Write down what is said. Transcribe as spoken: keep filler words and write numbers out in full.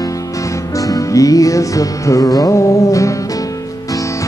Two years of parole.